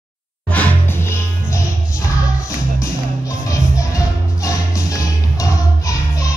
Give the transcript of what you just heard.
And he's in charge. It's Mr. Hook, don't you forget it.